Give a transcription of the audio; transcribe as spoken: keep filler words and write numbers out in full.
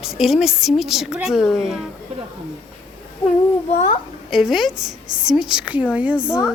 Elime simi çıktı. Oo bak. Evet, simi çıkıyor, yazık.